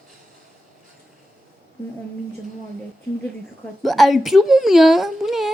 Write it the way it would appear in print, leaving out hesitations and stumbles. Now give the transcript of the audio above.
Bunun 10.000 canı var ya. Kim bilir yükü kaç. Bu El Primo mu ya? Bu ne?